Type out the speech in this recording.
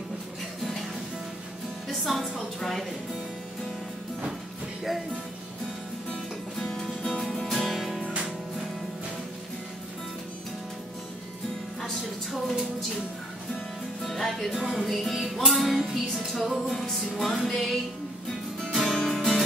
This song's called Driving. Yay. I should have told you that I could only eat one piece of toast in one day.